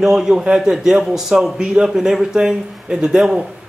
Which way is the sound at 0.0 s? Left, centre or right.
Centre.